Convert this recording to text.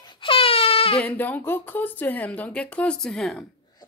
Then don't go close to him. Don't get close to him.